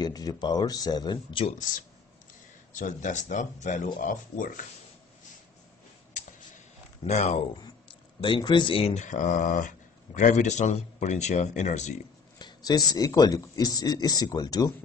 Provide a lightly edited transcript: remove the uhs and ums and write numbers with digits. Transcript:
10 to the power 7 joules. So that's the value of work. Now the increase in gravitational potential energy. So it's equal to.